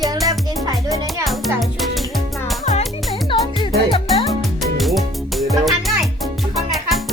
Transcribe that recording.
ยังแลบลิ้นใส่ด้วยนะเนี่ยอุตส่าห์ช่วยชีวิตมา หมาที่ไหนนอนอืดไปกับน้ หนูตื่น มา เร็ว คำหน่อยมาคำหน่อยครับ